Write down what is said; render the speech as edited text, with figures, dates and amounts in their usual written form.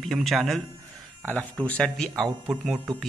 PPM channel, I'll have to set the output mode to